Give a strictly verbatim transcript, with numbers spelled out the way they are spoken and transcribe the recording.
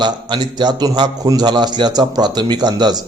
आणि त्यातून हा खून झाला असल्याचा प्राथमिक अंदाज.